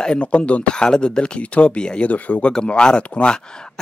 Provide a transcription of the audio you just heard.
Ay noqon doonto xaaladda dalka Etoobiya, iyadoo xoogaga mucaaradkuna.